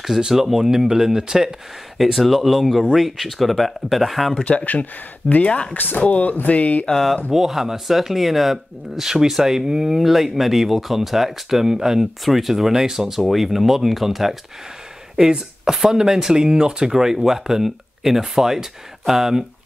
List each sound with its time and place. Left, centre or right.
0.3 s speech: centre
2.1 s speech: centre
5.4 s speech: left
6.9 s speech: centre
7.2 s speech: centre
15.1 s speech: centre